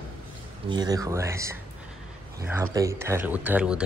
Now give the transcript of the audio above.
ये देखो गाइस, यहाँ पे इधर उधर उधर।